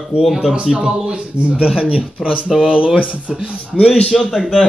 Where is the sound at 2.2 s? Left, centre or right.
Centre.